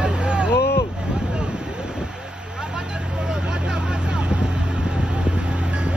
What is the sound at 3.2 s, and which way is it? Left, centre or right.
Vehicle, right.